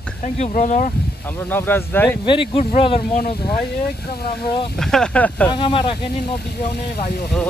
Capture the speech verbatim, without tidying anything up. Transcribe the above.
Thank you brother. हाम्रो नवराज दाई। Very good brother Manoj भाइ, एकदम राम्रो। आँखामा राखे नि नबिग्याउने भाइ हो।